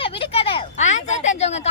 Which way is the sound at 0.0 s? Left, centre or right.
Centre.